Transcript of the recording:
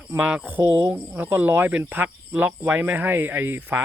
มาโค้งแล้วก็ร้อยเป็นพักล็อกไว้ไม่ให้ไอ้ฝา